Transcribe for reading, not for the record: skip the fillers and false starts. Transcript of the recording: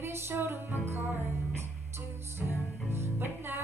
Showed him my cards too soon, but now.